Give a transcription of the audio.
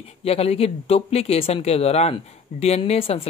या कह लीजिए कि डुप्लीकेशन के दौरान डीएनए।